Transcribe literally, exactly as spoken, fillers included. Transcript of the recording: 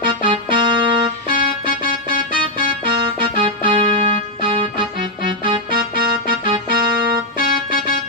(no speech)